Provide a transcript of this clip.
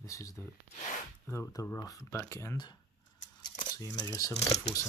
This is the rough back end. So you measure 74